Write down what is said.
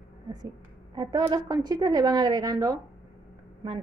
Así. A todas las conchitas le van agregando manteca.